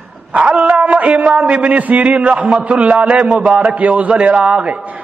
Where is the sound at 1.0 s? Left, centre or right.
Right.